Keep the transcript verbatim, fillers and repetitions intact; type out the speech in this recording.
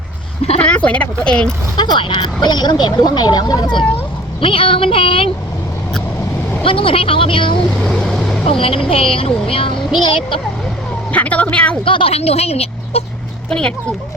ซาร่าสวยในแบบของตัวเอง ก็สวยนะ ก็ยังไงก็ต้องเก็บมาดูข้างในอยู่แล้วมันจะเป็นสวย ไม่เอา มันแพง มันก็เหมือนให้เขาอะไม่เอา ส่งอะไรนั้นมันแพงอะหนูไม่เอานี่ไง หาไม่เจอก็คือไม่เอา ก็ต่อทำอยู่ให้อยู่เนี่ย ก็นี่ไงอืม